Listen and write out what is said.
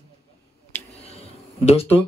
दोस्तों।